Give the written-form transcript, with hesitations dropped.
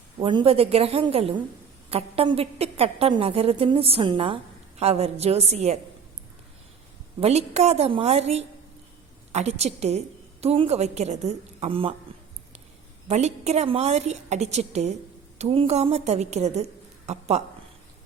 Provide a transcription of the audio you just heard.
9 கிரகங்களும் கட்டம் விட்டு கட்டம் நகருதுன்னு சொன்னால் அவர் ஜோசியர். வலிக்காத மாதிரி அடிச்சிட்டு தூங்க வைக்கிறது அம்மா. வலிக்கிற மாதிரி அடிச்சிட்டு தூங்காமல் தவிக்கிறது அப்பா.